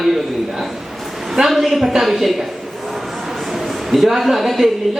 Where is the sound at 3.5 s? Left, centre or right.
Centre.